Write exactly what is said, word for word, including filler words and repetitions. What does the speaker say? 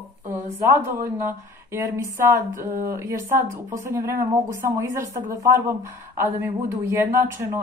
Zadovoljna, jer mi sad, jer sad u poslednje vreme mogu samo izrastak da farbam, a da mi bude ujednačeno.